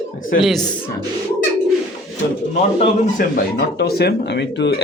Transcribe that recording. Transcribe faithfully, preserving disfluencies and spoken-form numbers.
দেখছেন? লেজ। হ্যাঁ, তো নটটাও কিন্তু সেম ভাই, নটটাও সেম। আমি একটু।